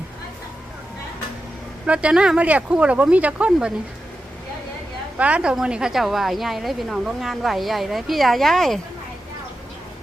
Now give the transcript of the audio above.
รถจะหน้ามาเรียกครู่หรอบ่มีจักคนบ่นี่ ป้าเถามือนี่เขาเจ้าไหวใหญ่เลยพี่น้องโรงงานไหวใหญ่เลยพี่ยายาย